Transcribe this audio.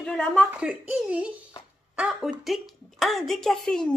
De la marque Illy, un décaféiné.